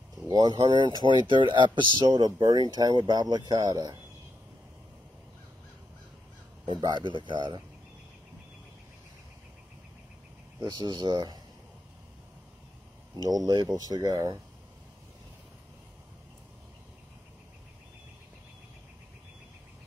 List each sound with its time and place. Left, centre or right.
0.3 s speech: right
2.0 s speech: right
6.8 s speech: right
10.6 s speech: right
13.1 s speech: right